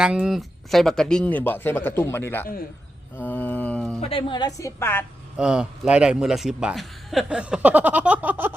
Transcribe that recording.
นั่งใส่บักกะดิ่งนี่บ่ใส่บักกะตุ้มอันนี้ล่ะ เออ เออ พอได้มือละ10 บาท เออรายได้มือละ10 บาท